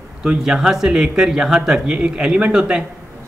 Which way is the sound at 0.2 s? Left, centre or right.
Centre.